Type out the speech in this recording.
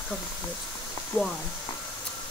Couple minutes. Why?